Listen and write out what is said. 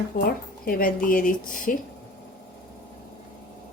পর এবার দিয়ে দিচ্ছি।